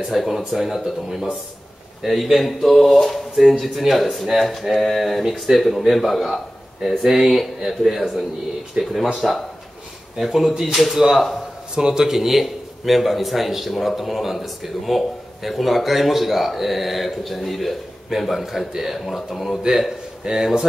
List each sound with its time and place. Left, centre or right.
0.1 s speech: centre
2.0 s speech: centre
8.8 s speech: right
9.2 s speech: centre
20.2 s speech: centre